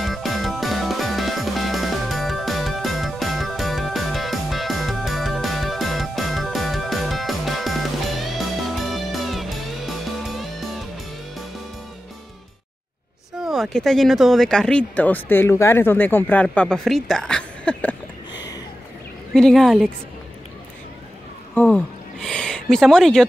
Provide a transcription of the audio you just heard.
Aquí está lleno todo de carritos, de lugares donde comprar papa frita. Miren a Alex. Oh. Mis amores, yo